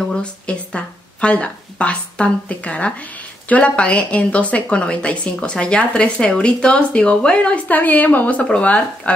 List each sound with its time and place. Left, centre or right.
0.0 s speech: centre